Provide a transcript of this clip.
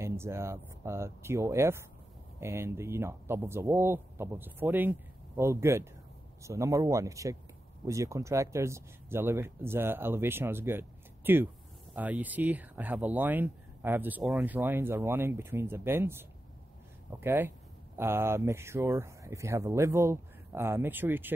And the TOF, and you know, top of the wall, top of the footing, all good. So number one, check with your contractors, the elevation is good. Two, you see I have a line, I have this orange lines are running between the bends. Okay, make sure if you have a level, make sure you check.